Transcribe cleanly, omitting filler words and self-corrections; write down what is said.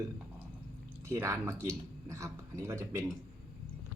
ที่ร้านมากินนะครับ อันนี้ก็จะเป็น